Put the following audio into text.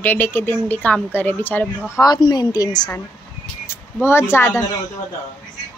Saturday के दिन भी काम करे बेचारे, बहुत मेहनती इंसान, बहुत ज़्यादा।